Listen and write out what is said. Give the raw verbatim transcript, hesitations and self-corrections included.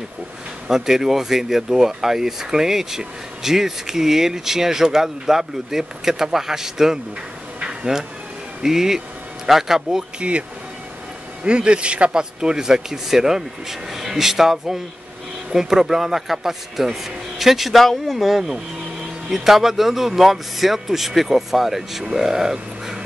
Anterior vendedor a esse cliente disse que ele tinha jogado W D porque estava arrastando, né? E acabou que um desses capacitores aqui cerâmicos estavam com problema na capacitância. Tinha que dar um nano e estava dando novecentos picofarads. É,